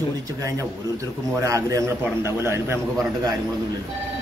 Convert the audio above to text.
ചോദിച്ചു കഴിഞ്ഞാൽ ഓരോരുത്തർക്കും ഓരോ ആഗ്രഹങ്ങൾ പാടുണ്ടാവുമല്ലോ. അതിനിപ്പോൾ നമുക്ക് പറഞ്ഞിട്ട് കാര്യങ്ങളൊന്നുമില്ലല്ലോ.